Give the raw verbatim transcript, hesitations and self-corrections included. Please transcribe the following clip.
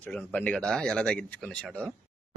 చూడండి బండి కూడా ఎలా తగ్గించుకునేసాడు.